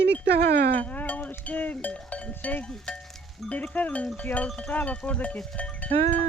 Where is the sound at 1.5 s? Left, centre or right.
Left.